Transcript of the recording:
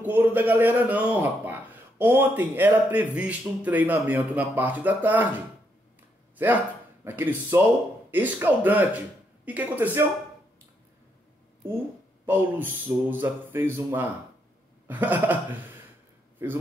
Couro da galera não, rapaz. Ontem era previsto um treinamento na parte da tarde, certo? Naquele sol escaldante. E o que aconteceu? O Paulo Sousa fez uma